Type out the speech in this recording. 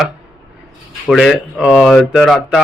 पुढे. तर आता.